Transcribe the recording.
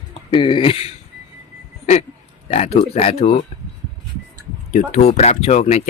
สาธุ สาธุ จุดธูปรับโชคนะจ